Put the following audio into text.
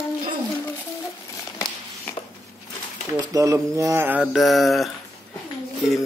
Terus dalamnya ada ini.